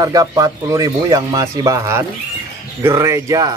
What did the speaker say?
Harga 40.000 yang masih bahan. Gereja.